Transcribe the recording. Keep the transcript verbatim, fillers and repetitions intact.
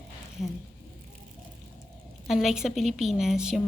Yan. Unlike sa Pilipinas, yung